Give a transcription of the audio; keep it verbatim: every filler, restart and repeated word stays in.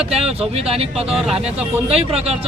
त्या संविधानिक पदावर राहण्याचा कोणत्याही प्रकारचा.